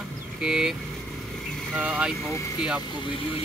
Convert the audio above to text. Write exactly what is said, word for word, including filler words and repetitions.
कि I hope कि आपको वीडियो।